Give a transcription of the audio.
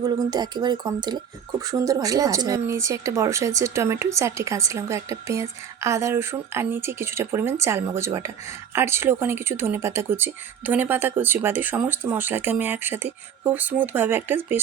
এগুলো কিন্তু একেবারে কম তেলে খুব সুন্দরভাবে মশলার জন্য আমি নিয়েছি একটা বড় সাইজের টমেটো, 4টে কাঁচা লঙ্কা, একটা পেঁয়াজ, আদা রসুন আর নিচে কিছুটা পরিমাণ চালমগজ বাটা। আর ছিল ওখানে কিছু ধনে পাতা কুচি। ধনে পাতা কুচি বাদে সমস্ত মশলাকে আমি একসাথে খুব স্মুথভাবে একটা পেস্ট।